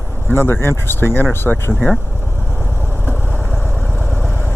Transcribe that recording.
Another interesting intersection here.